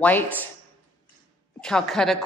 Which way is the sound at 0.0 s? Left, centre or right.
Centre.